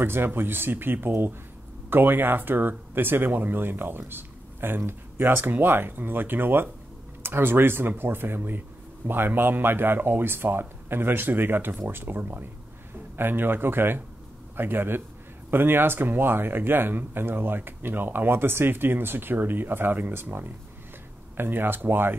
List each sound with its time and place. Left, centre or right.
0.0 s speech: right